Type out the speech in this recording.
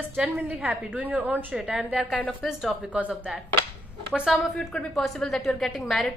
Genuinely happy doing your own shit, and they are kind of pissed off because of that. For some of you, it could be possible that you're getting married.